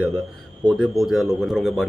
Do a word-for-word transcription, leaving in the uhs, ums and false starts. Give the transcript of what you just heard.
ज़्यादा पौधे बहुत ज़्यादा लोगों ने घरों के बाहर।